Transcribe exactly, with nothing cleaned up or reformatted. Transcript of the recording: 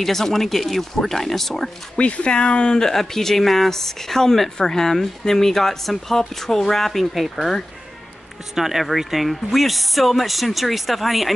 He doesn't want to get you, poor dinosaur. We found a P J Mask helmet for him. Then we got some Paw Patrol wrapping paper. It's not everything. We have so much sensory stuff, honey. I